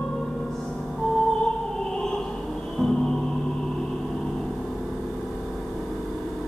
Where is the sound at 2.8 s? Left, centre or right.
Centre.